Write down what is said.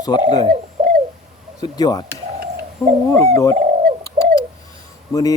สดๆ เลย สุดยอด โอ้ ลูกโดด มื้อนี้